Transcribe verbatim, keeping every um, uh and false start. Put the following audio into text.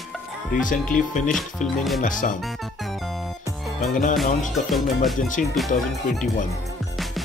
Recently finished filming in Assam. Kangana announced the film Emergency in two thousand twenty-one.